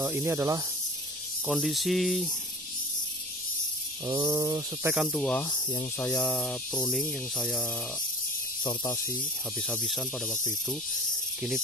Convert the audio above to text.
Ini adalah kondisi setekan tua yang saya pruning, yang saya sortasi habis-habisan pada waktu itu. Kini